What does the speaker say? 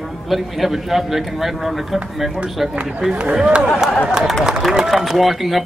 letting me have a job that I can ride around the country on my motorcycle and get paid for it. Here he comes walking up.